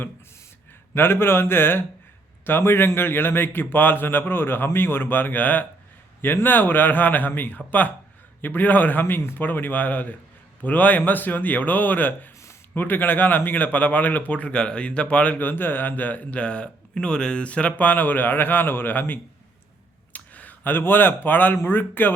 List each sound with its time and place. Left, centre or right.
0.9 s a man's voice: left